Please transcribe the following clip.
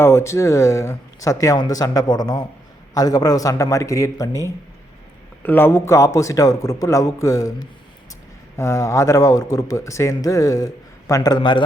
வச்சு சத்யா வந்து சண்டை போடணும். அதுக்கப்புறம் ஒரு சண்டை மாதிரி கிரியேட் பண்ணி லவ்வுக்கு ஆப்போசிட்டாக ஒரு குரூப்பு, லவ்வுக்கு ஆதரவாக ஒரு குரூப்பு சேர்ந்து பண்ணுறது மாதிரி தான்.